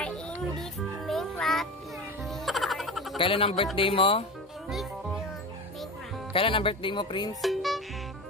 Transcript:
In this Minecraft, we are Kailan ang birthday mo? In this new Minecraft. Kailan ang birthday mo, Prince?